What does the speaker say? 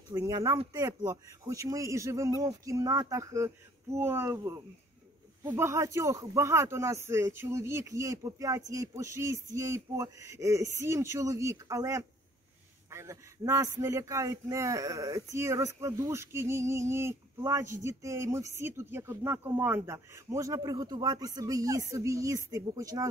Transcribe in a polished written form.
Нам тепло, хоч ми і живемо в кімнатах по багатьох, багато нас чоловік є, і по 5, є, і по 6, є, і по 7 чоловік, але нас не лякають не ці розкладушки, ні плач дітей. Ми всі тут як одна команда. Можна приготувати собі їсти, бо хоч нас